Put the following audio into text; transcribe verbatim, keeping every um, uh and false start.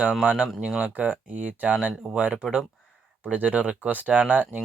ശതമാനം നിങ്ങൾക്ക് ഈ ചാനൽ ഉപകാരപ്പെടും. അപ്പോൾ ഇതൊരു റിക്വസ്റ്റാണ്.